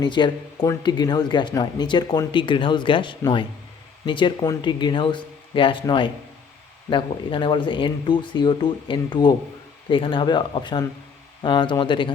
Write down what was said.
নিচের কোনটি greenhouse gas নয়? নিচের কোনটি গ্রিনহাউস গ্যাস নয়? নিচের কোনটি গ্রিনহাউস গ্যাস নয়? দেখো, এখানে বলেছে N2, CO2, N2O। তো এখানে হবে অপশান তোমাদের এখানে।